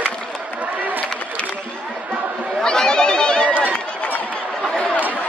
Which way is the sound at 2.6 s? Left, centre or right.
Left.